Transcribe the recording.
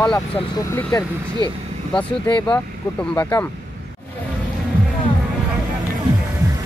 All option को click कर दीजिए। वसुधैव कुटुंबकम।